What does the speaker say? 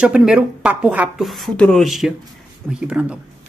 Esse é o primeiro Papo Rápido Futurologia com Henrique Brandão.